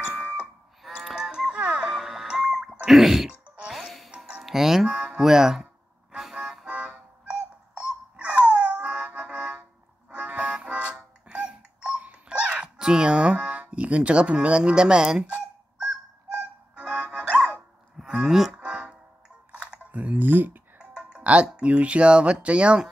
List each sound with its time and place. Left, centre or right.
0.0 s doorbell: centre
0.8 s music: centre
3.3 s music: centre
3.7 s music: centre
4.4 s speech: centre
6.1 s a sound: centre
8.2 s music: centre
17.9 s a sound: centre
18.6 s music: centre
19.5 s typing: centre
20.7 s speech: centre